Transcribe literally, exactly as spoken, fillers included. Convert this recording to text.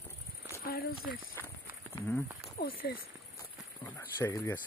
Hayır, o ses. Hı? O ses. Ona çekirgesi.